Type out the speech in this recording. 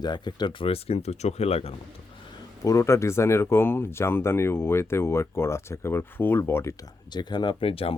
এক একটা ড্রেস কিন্তু চোখে লাগার মতো। পুরোটা ডিজাইন এরকম জামদানি ওয়েতে ওয়ার্ক করা আছে, একেবারে ফুল বডিটা, যেখানে আপনি।